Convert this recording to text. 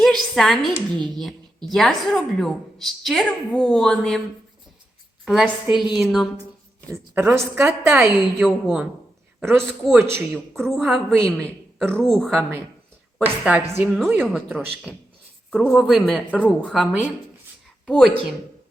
Ті ж самі дії я зроблю з червоним пластиліном. Розкатаю його, розкочую круговими рухами. Ось так зімну його трошки, круговими рухами. Потім